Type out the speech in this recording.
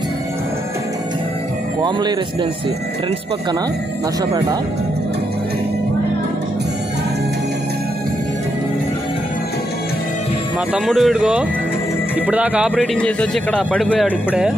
Komali residency trends పక్కన నర్సరావుపేట. మా తమ్ముడు వీడిగో ఇప్పుడు దాకా ఆపరేటింగ్ చేసి వచ్చి ఇక్కడ పడిపోయాడు ఇప్పుడే.